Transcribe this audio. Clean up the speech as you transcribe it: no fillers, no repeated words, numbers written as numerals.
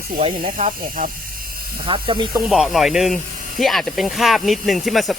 สวยเห็นไหมครับเนี่ยครับ นะครับ จะมีตรงเบาะหน่อยนึงที่อาจจะเป็นคราบนิดนึงที่มันสะ